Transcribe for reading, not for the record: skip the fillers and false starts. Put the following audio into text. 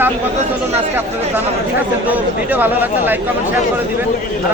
দাম কত চলুন আজকে আপনাদের জানাবো, ঠিক আছে? তো ভিডিও ভালো লাগলে like, comment, share করে দিবেন। আর